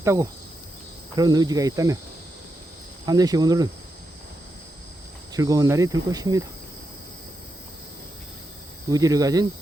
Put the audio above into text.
다고 그런 의지가 있다면 반드시 오늘은 즐거운 날이 될 것입니다. 의지를 가진.